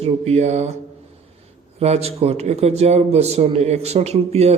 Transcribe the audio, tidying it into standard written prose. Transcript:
રૂપિયા. રાજકોટ 1261 રૂપિયા.